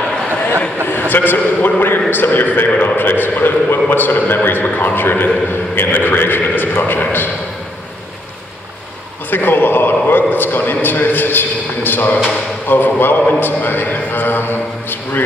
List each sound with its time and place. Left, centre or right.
0.8 s a man's voice: left
2.7 s a man's voice: left
3.0 s a man's voice: left
9.3 s a sound: left
12.6 s a man's voice: left